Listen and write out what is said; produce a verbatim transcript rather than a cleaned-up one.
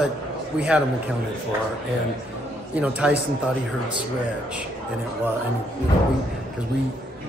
But we had him accounted for, and you know, Tyson thought he heard switch, and it was, and you know, we, because we.